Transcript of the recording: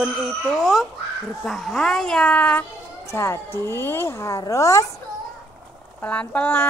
Itu berbahaya. Jadi harus pelan-pelan.